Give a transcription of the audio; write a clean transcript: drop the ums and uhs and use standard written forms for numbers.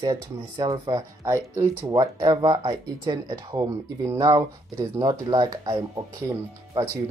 Said to myself, I eat whatever I eaten at home. Even now, it is not like I'm okay. But you.